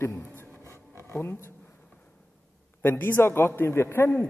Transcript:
Stimmt. Und wenn dieser Gott, den wir kennen,